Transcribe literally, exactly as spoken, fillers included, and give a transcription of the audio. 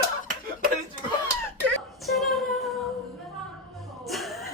빨리 죽어.